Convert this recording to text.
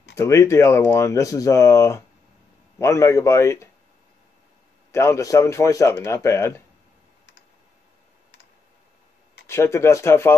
Delete the other one. This is 1 megabyte down to 727. Not bad. Check the desktop file.